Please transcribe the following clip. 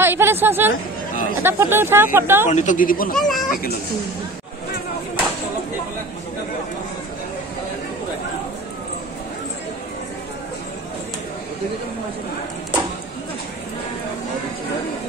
এইফালে চোৱাচোন, এটা ফটো উঠা, ফটো। পণ্ডিতক দি দিব না একেলগে।